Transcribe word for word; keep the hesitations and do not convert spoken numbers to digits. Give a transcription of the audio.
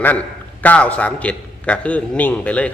นั่น เก้าสามเจ็ด ก็คือนิ่งไปเลย